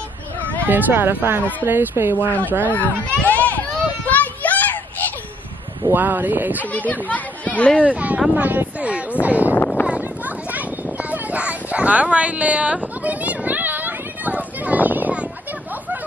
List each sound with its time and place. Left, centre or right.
0.7 s speech: right
2.1 s speech: left
2.7 s children playing: left
5.9 s speech: right
6.7 s speech: left
7.8 s speech: right
9.8 s a sound: right